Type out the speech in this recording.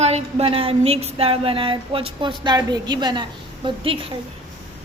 બનાવે, મિક્સ દાળ બનાવે, પોચ પોચ દાળ ભેગી બનાવે, બધી ખાઈ લે.